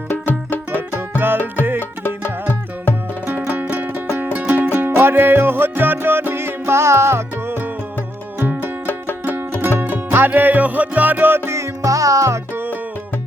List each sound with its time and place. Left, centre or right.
0.1 s music: left
2.0 s music: left
3.2 s music: right
8.9 s music: left
9.6 s music: right